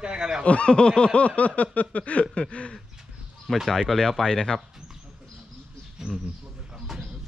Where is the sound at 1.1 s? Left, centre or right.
Left.